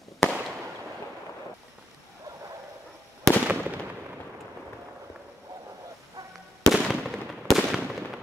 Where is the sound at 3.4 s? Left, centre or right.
Right.